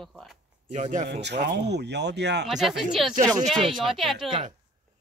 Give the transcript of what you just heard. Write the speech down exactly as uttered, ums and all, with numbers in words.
姚店烽火常务姚店。我这是金川县姚店镇。